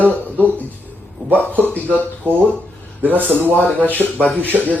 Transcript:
Tu buat coat tiga coat dengan seluar, dengan shirt, baju shirt dia.